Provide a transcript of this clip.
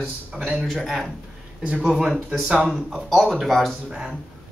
Of an integer n is equivalent to the sum of all the divisors of n.